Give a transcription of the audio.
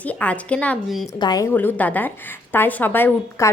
আজকে না গায়ে হলুদ দাদার, তাই সবাই।